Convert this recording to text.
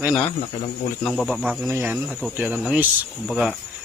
Makina, nakilang ulit ng baba makina yan, natutuyan ng langis. Kumbaga,